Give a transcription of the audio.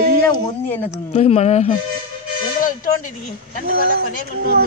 എല്ലാം ഒന്ന് തന്നെ തിന്നു.为什么呢？നിങ്ങൾ ഇട്ടോണ്ടിരിക്കും. രണ്ട് കൊല കൊലയും കൊണ്ടുവന്ന്.